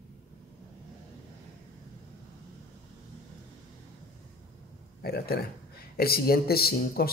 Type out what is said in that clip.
Ahí la tenemos. El siguiente 5,